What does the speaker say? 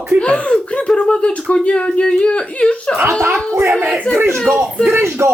Creeper. Creeper, mateczko, nie, nie, nie. I jeszcze Atakujemy! Gryź go! Gryź go!